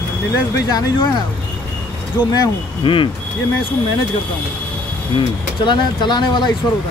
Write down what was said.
नीलेश भाई जानी जो है ना, जो मैं हूँ, ये मैं इसको मैनेज करता हूँ। चलाने वाला ईश्वर होता है।